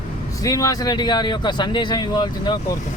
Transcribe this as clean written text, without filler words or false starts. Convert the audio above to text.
శ్రీనివాసరెడ్డి గారి యొక్క సందేశం ఇవ్వాల్సిందిగా కోరుతున్నాం.